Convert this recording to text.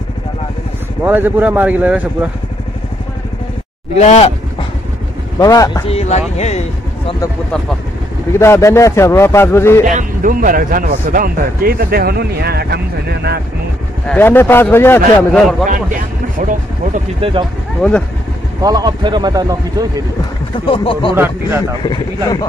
मलाई चाहिँ पुरा मार्गी लगाइरहेको छ पुरा। बाबा लाग्यौँ है सन्दकपुरतर्फ। बिग्दा बिहानै आएको थियो हाम्रो 5 बजी। डुम भएर जानुभएको छ त अन्त केही त देखाउनु नि, यहाँ काम छैन नाक मुख। बिहानै 5 बजी आएको थियो हामी त। फोटो खिच्दै जाऊ। हुन्छ। तल अप्ठ्यारोमा त नखिचौ फेरि, रोडतिर त।